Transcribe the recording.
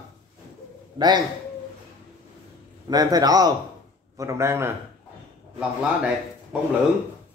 Đen. Anh em thấy rõ không? Vân trồng đen nè, lông lá đẹp, bóng lưỡng.